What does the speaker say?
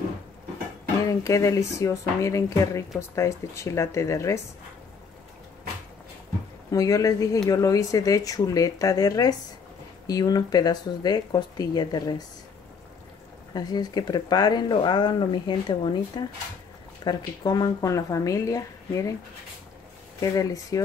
Miren qué delicioso, miren qué rico está este chilate de res. Como yo les dije, yo lo hice de chuleta de res y unos pedazos de costilla de res. Así es que prepárenlo, háganlo, mi gente bonita, para que coman con la familia. Miren qué delicioso.